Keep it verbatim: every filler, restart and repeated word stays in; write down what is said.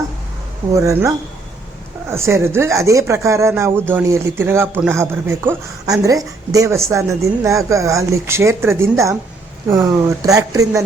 ಊರನ್ನು ಸೇರಿದ್ವಿ. ಅದೇ ಪ್ರಕಾರ ನಾವು ದೋಣಿಯಲ್ಲಿ ತಿರುಗಾ ಪುನಃ ಬರಬೇಕು. ಅಂದರೆ ದೇವಸ್ಥಾನದಿಂದ, ಅಲ್ಲಿ ಕ್ಷೇತ್ರದಿಂದ ಟ್ರ್ಯಾಕ್ಟ್ರಿಂದ.